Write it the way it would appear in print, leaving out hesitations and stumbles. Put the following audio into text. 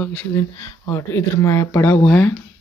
किसी दिन। और इधर मैं पड़ा हुआ है।